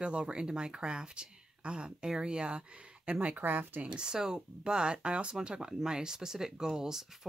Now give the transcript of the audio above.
Spill over into my craft area and my crafting. So, but I also want to talk about my specific goals.